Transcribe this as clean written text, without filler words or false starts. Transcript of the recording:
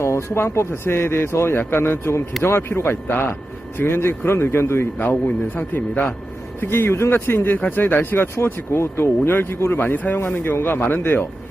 소방법 자체에 대해서 약간은 조금 개정할 필요가 있다. 지금 현재 그런 의견도 나오고 있는 상태입니다. 특히 요즘같이 이제 갑자기 날씨가 추워지고 또 온열기구를 많이 사용하는 경우가 많은데요.